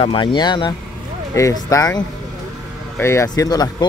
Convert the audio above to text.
Mañana están haciendo las compras.